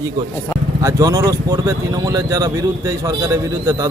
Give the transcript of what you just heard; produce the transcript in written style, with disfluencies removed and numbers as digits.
করছে। আর জনরোষ পড়বে তৃণমূলের যারা বিরুদ্ধে, এই সরকারের বিরুদ্ধে, তাদের।